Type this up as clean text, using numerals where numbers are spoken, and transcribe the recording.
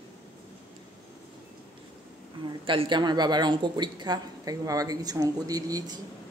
আর কালকে আমার বাবার অঙ্ক পরীক্ষা, তাই বাবাকে কিছু অঙ্ক দিয়ে দিয়েছি।